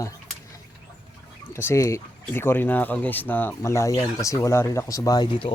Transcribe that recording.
Kasi hindi ko rin na guys na malayan kasi wala rin ako sa bahay dito.